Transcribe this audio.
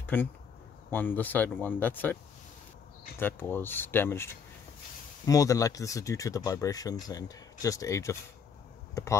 Pin, one this side and one that side. That was damaged. More than likely this is due to the vibrations and just the age of the part.